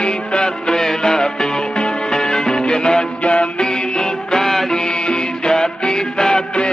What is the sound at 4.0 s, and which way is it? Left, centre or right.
Music, left.